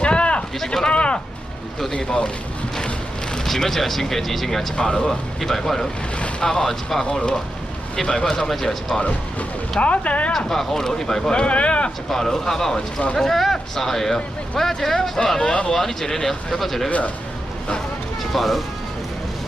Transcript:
其实我人倒转去包。想欲食先价钱先赢100落啊，100块落，鸭肉丸100块落啊，100块上面食100落。100块落，100块落，100落，鸭肉丸100块，三个啊。好啊，无啊无啊，你一个尔，再阁一个欲来，来100落。